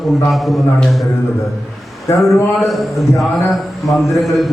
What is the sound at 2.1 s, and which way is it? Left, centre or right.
Speech, left.